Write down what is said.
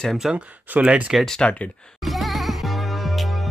Samsung. So let's get started.